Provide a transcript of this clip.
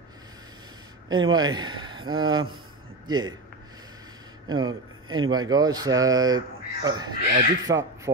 Anyway, yeah. Anyway, guys, I did find